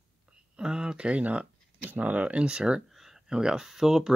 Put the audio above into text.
Okay, it's not an insert. And we got Philip.